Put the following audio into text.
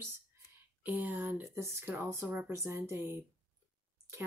And this could also represent a